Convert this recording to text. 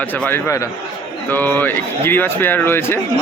আচ্ছা, বাড়ির পায়রা। তো গিরিবাজ পেয়ার রয়েছে।